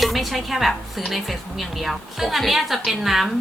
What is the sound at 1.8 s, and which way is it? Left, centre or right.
Speech, centre.